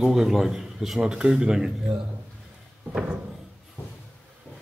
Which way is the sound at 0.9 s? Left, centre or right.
Centre.